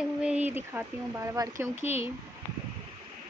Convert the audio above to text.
हुए ही दिखाती हूँ बार बार, क्योंकि।